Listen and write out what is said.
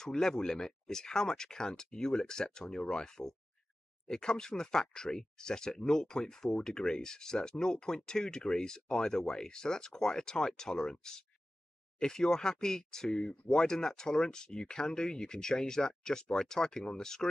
Level limit is how much cant you will accept on your rifle. It comes from the factory set at 0.4 degrees, so that's 0.2 degrees either way, so that's quite a tight tolerance. If you're happy to widen that tolerance, you can do. You can change that just by typing on the screen.